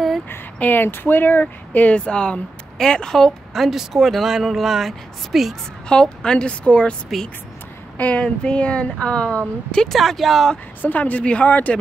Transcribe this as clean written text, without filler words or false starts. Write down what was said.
And Twitter is @hope underscore the line on the line speaks, hope underscore speaks. And then TikTok, y'all, sometimes it just be hard to